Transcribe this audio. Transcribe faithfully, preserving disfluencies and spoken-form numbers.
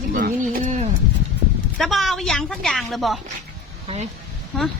กินอยู่นี่เออ จะบ่เอาอย่างสักอย่างเลยบ่ ไหน ฮะ